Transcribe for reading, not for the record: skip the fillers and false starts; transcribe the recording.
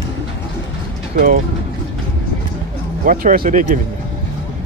So, what choice are they giving you?